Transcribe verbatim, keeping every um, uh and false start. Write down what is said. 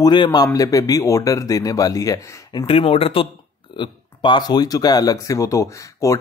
पूरे मामले पे भी ऑर्डर देने वाली है। इंटरिम ऑर्डर तो पास हो ही चुका है अलग से, वो तो कोर्ट।